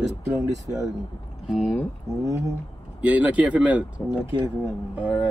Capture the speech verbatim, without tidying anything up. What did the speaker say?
Just put on this for Alvin. Mm-hmm. Mm-hmm. Yeah, you not care if it melt? You not care if it melt. Alright.